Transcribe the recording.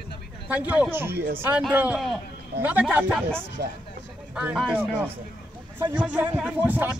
Thank you. And another captain. And so you can, before starting.